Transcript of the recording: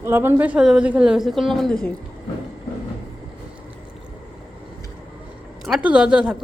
লবণ বেশ হয়ে যাবে খেলে বেশি কোন লবণ দিছি, আর একটু জল জল থাকতো।